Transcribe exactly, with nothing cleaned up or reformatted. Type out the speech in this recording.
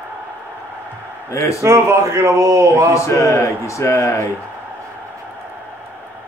Eh sì. Oh, va che lavoro! Chi sei? Chi sei?